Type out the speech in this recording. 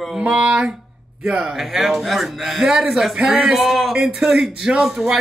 My God. That is a pass until he jumped right.